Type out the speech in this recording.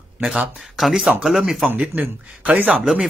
นะครับ ครั้งที่ 2 ก็เริ่มมีฟองนิดนึง ครั้งที่ 3 เริ่มมี